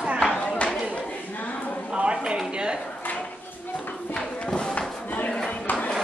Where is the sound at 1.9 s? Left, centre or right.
Right.